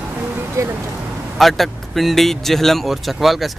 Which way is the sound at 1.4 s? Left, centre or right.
Centre.